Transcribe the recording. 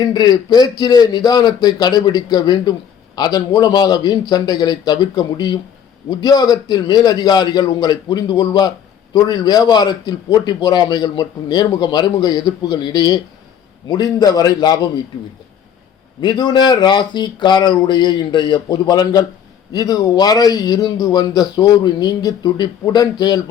இன்று பேச்சிலே நிதானத்தை கடைபிடிக்க வேண்டும். அதன் மூலமாக வீண் சண்டைகளை தவிர்க்க முடியும். உத்தியோகத்தில் மேலதிகாரிகள் உங்களை புரிந்து கொள்வார். தொழில் வியாபாரத்தில் போட்டி பொறாமைகள் மற்றும் நேர்முக மறைமுக எதிர்ப்புகள் இடையே முடிந்தவரை லாபம் ஈட்டுவீர்கள். மிதுன ராசிக்காரருடைய இன்றைய பொது பலன்கள். இதுவரை இருந்து வந்த சோர்வு நீங்கி துடிப்புடன் செயல்பட.